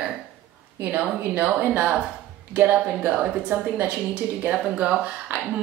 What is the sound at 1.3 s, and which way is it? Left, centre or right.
Speech, right.